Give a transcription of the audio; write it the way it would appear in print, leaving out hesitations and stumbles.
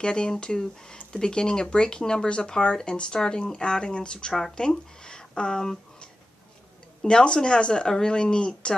Get into the beginning of breaking numbers apart and starting adding and subtracting. Nelson has a really neat